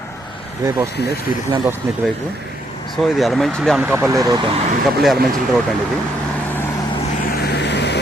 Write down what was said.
ఇటువైపు వస్తుంది, steel plant వస్తుంది ఇటువైపు. సో ఇది యలమంచిలి అనకాపల్లి రోడ్ అండి, అనకాపల్లి యలమంచిలి రోడ్ అండి ఇది.